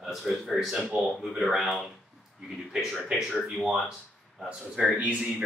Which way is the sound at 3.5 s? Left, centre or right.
Centre.